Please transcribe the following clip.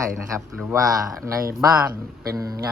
นะครับ หรือว่าในบ้านเป็นงาน